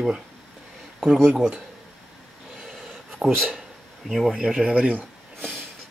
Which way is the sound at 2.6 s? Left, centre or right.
Centre.